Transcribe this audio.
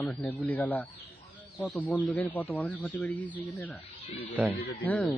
মানুষ নেই, গুলি গালা কত বন্দুক এনে কত মানুষের ক্ষতি করে গিয়েছে এখানে এরা। তাই? হ্যাঁ।